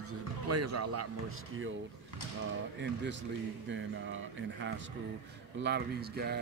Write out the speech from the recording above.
The players are a lot more skilled in this league than in high school. A lot of these guys.